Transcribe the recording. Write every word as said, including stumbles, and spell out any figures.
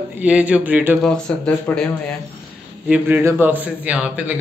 ये जो breeder box अंदर पड़े हुए हैं, ये ब्रीडर बॉक्सेस यहाँ पे लगे।